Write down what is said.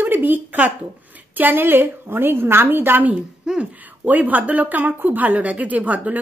একেবারে বিখ্যাত চ্যানেলে অনেক নামি দামি। ওই ভদ্রলোককে আমার খুব ভালো লাগে, যে ভদ্রলোক।